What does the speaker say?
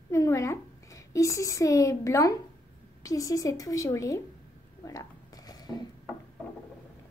Donc voilà. Ici c'est blanc, puis ici c'est tout violet. Voilà.